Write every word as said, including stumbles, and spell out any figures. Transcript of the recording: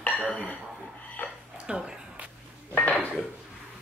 Grab me a coffee. Okay. That coffee's good.